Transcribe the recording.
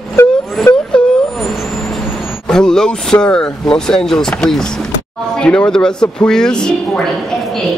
Hello, sir. Los Angeles, please. Do you know where the rest of Puy is?